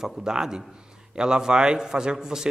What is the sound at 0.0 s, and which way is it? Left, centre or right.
A man's voice, centre.